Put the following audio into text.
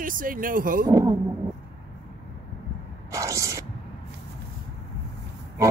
Just say no hope?